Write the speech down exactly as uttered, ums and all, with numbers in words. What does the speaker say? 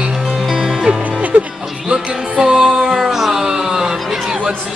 I was looking for uh, Mickey, what's his